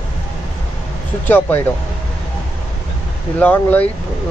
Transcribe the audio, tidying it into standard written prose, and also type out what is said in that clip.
சுவிட்ச் ஆஃப் ஆகிடும். Long life.